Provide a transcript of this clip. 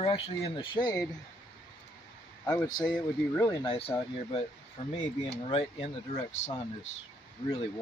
We're actually in the shade. I would say it would be really nice out here, but for me, being right in the direct sun is really warm.